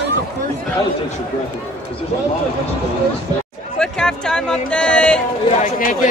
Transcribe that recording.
Quick halftime update. Yeah, I can't get.